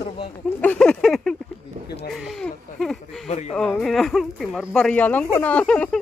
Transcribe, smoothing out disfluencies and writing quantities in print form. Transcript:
Trabaho. Barya. Oh, pimarbarya lang ko na.